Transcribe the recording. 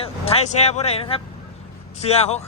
ไทยแซ่บ่ได้นะครับ เสื้อของ